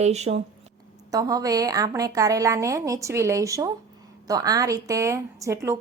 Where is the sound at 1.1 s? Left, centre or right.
Centre.